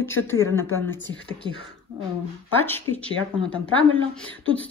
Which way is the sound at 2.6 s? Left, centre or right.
Centre.